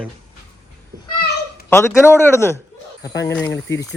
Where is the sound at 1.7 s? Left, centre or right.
Centre.